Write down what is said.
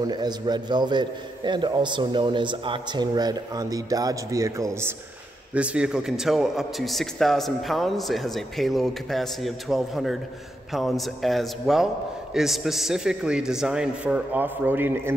As red velvet and also known as octane red on the Dodge vehicles. This vehicle can tow up to 6,000 pounds. It has a payload capacity of 1,200 pounds as well. It is specifically designed for off-roading in